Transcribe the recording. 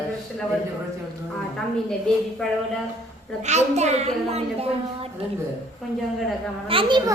தம்பி இந்த பேபி பழவோட கொஞ்சம் கொஞ்சம் கிடக்காம.